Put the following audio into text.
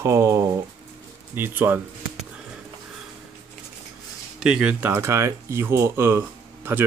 后你转电源打开1或2，它就。